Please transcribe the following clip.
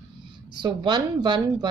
So 1 1 1.